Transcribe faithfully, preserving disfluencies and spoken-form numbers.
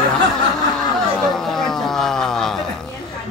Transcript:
Ah.